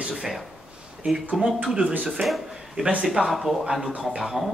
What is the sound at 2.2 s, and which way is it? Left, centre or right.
Speech, centre.